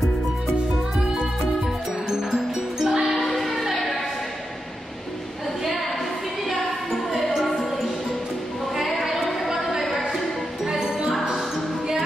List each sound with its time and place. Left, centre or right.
2.0 s music: centre
3.3 s music: centre
6.5 s music: centre
8.7 s a sound: centre
9.8 s music: centre
10.6 s music: centre